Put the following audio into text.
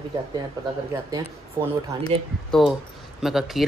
अभी जाते हैं, पता करके आते हैं, फ़ोन उठा नहीं रहे। तो मैं कहा खीर।